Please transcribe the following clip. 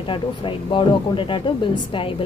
To freight, borrow account to bills payable.